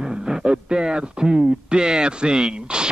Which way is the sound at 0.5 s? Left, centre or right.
Centre.